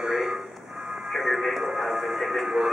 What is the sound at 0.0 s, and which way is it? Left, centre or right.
Music, centre.